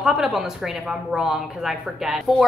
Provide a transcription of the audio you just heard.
Pop it up on the screen if I'm wrong because I forget.